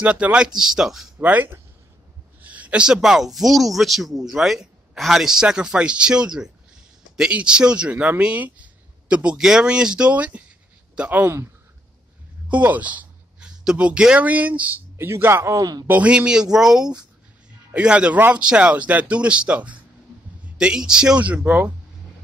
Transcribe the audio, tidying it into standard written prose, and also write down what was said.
Nothing like this stuff, right? It's about voodoo rituals, right? How they sacrifice children. They eat children, I mean? The Bulgarians do it. Who else? The Bulgarians, and you got Bohemian Grove, and you have the Rothschilds that do this stuff. They eat children, bro.